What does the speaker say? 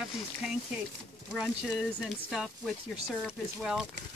Have these pancake brunches and stuff with your syrup as well.